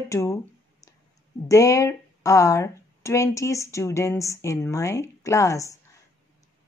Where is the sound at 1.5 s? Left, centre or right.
Centre.